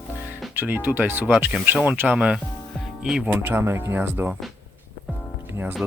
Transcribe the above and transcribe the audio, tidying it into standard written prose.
Czyli tutaj suwaczkiem przełączamy i włączamy gniazdo.